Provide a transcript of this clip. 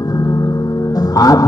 I